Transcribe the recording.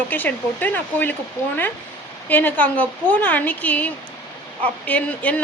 Location போட்டு நான் கோவிலுக்கு போனேன். எனக்கு அங்கே போன அன்னைக்கு.